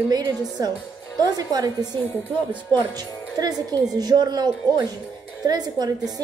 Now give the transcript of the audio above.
Primeira edição, 12h45, Globo Esporte, 13h15, Jornal Hoje, 13h45.